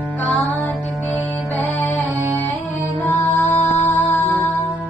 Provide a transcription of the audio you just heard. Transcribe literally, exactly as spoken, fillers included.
কাটবে বেলা।